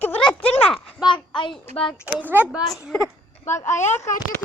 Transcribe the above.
Küfür ettirme. Bak ay bak bak bak ayağa kalkacak.